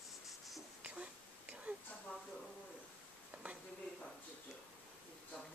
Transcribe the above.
Come on, come on. 阿媽叫我啊，你未瞓着着。